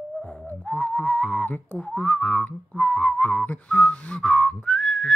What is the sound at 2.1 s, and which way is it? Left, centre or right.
Whistling, left.